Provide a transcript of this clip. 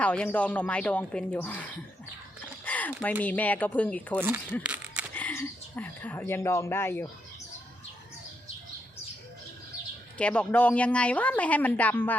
เขายังดองหน่อไม้ดองเป็นอยู่ ไม่มีแม่ก็พึ่งอีกคน เขายังดองได้อยู่ แกบอกดองยังไงว่าไม่ให้มันดำว่ะ